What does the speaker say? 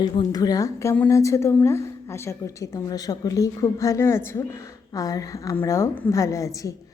বন্ধুরা, কেমন আছো তোমরা? আশা করছি তোমরা সকলেই খুব ভালো আছো আর আমরাও ভালো আছি।